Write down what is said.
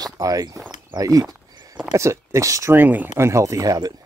I eat. That's an extremely unhealthy habit.